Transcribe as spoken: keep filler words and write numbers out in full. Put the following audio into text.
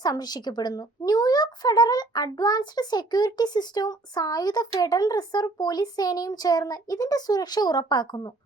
സംരക്ഷിക്കപ്പെടുന്നു. New York federal advanced security സിസ്റ്റവും സായുധ federal reserve police സേനയും ചേർന്ന് ഇതിന്റെ സുരക്ഷ ഉറപ്പാക്കുന്നു.